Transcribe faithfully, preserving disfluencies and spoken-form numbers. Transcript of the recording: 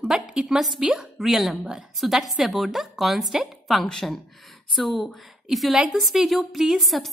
But it must be a real number. So that is about the constant function. So if you like this video, please subscribe.